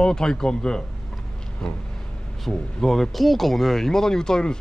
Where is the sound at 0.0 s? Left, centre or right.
Centre.